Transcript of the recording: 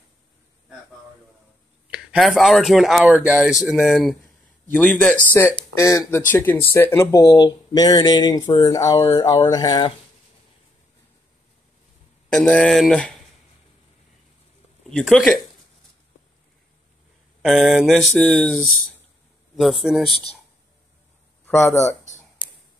Half hour to an hour. Half hour to an hour, guys, and then you leave that sit in the chicken sit in a bowl, marinating for an hour, hour and a half. And then you cook it. And this is the finished product.